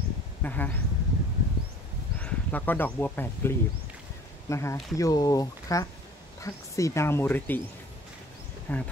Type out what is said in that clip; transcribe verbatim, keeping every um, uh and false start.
นะคะ แล้วก็ดอกบัวแปดกลีบ นะคะโยคะ ทักษิณามูรติ